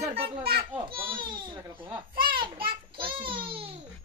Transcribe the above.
Bakla, oh, bakla sini, sini, kalau ha.